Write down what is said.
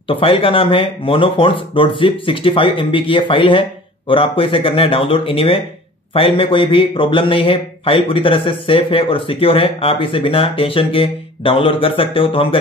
तो फाइल का नाम है monofonts.zip, 65 MB की ये फाइल है और आपको इसे करना है download anyway. File में कोई भी प्रॉब्लम नहीं है, फाइल पूरी तरह से सेफ है और सिक्योर है, आप इसे बिना टेंशन के डाउनलोड कर सकते हो। तो हम